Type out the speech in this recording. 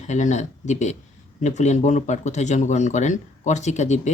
Helena দ্বীপে। Napoleon Bonaparte কোথায় জন্মগ্রহণ করেন? কর্সিকা দ্বীপে।